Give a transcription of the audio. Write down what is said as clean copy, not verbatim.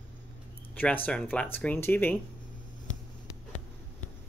Dresser and flat screen TV.